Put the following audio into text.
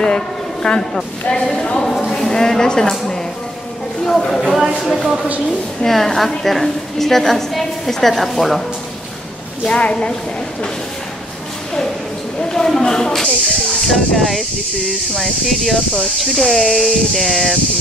De kant op. Nee, dat is er nog niet. Heb je Apollo eigenlijk al gezien? Ja, achter. Is dat Apollo? Ja, hij lijkt er echt op. So guys, this is my video for today that.